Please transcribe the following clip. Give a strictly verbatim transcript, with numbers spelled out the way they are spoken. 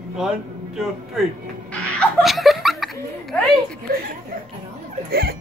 One, two, three. Ready?